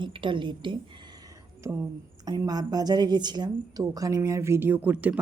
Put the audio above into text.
অনেকটা লেটে। তো আমি বাজারে গেছিলাম, তো ওখানে আমি আর ভিডিও করতে।